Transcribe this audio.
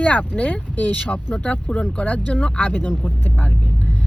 আপনি এই স্বপ্নটা পূরণ করার জন্য আবেদন করতে পারবেন।